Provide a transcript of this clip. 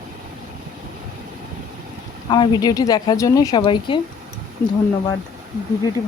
আমার ভিডিওটি দেখার জন্য সবাইকে ধন্যবাদ। ভিডিওটি।